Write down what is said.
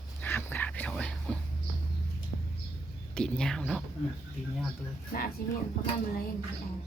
ງາມຂະໜາดพี่น้องเอ้ย ตีนยาวเนาะ ตีนยาวตัว น่าสิมีประมาณมื้อแลงสิออก